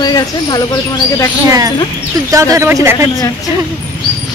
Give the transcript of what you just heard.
হয়ে গেছে, ভালো করে তোমাদেরকে দেখানো যাচ্ছে না, তো যা দেখাতে পারছি দেখাচ্ছি।